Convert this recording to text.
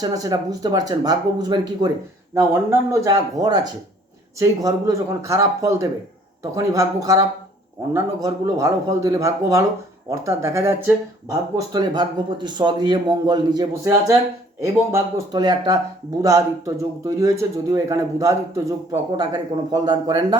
না সেটা বুঝতে পারছেন। ভাগ্য বুঝবেন কি করে? না, অন্যান্য যা ঘর আছে সেই ঘরগুলো যখন খারাপ ফল দেবে তখনই ভাগ্য খারাপ, অন্যান্য ঘরগুলো ভালো ফল দিলে ভাগ্য ভালো। অর্থাৎ দেখা যাচ্ছে ভাগ্যস্থলে ভাগ্যপতি স্বগৃহে মঙ্গল নিজে বসে আছেন এবং ভাগ্যস্থলে একটা বুধাদিত্য যোগ তৈরি হয়েছে। যদিও এখানে বুধাদিত্য যোগ প্রকট আকারে কোনো ফলদান করেন না।